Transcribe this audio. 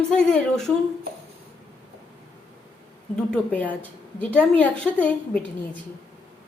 সাইজের রসুন, দুটো পেঁয়াজ, যেটা আমি একসাথে বেটে নিয়েছি।